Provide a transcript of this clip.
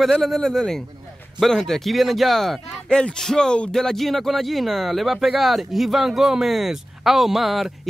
Dele, dele, dele. Bueno, gente, aquí viene ya el show de la Gina con la Gina. Le va a pegar Iván Gómez a Omar.